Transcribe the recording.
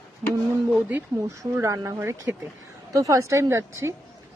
মুনমুন বৌদির মুসুর রান্নাঘরে খেতে। তো ফার্স্ট টাইম যাচ্ছি।